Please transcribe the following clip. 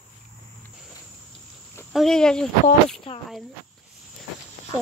Okay, guys, it's pause time.